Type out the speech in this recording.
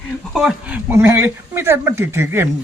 โอ้ยมึงแม่งเลยมีแต่มันถึกๆเนี่ย